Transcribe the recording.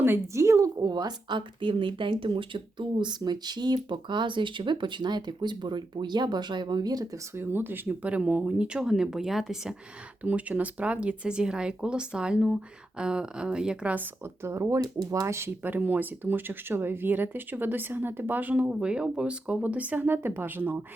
Понеділок у вас активний день, тому що туз мечів показує, що ви починаєте якусь боротьбу. Я бажаю вам вірити в свою внутрішню перемогу, нічого не боятися, тому що насправді це зіграє колосальну якраз от роль у вашій перемозі. Тому що якщо ви вірите, що ви досягнете бажаного, ви обов'язково досягнете бажаного.